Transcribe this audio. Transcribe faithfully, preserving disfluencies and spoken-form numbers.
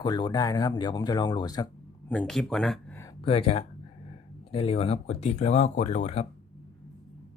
กดโหลดได้นะครับ เดี๋ยวผมจะลองโหลดสักหนึ่งคลิปก่อนนะ เพื่อจะ ได้เร็วนะครับ กดติ๊กแล้วก็กดโหลดครับ